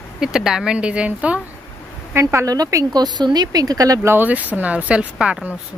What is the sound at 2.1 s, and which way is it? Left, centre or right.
Speech, right.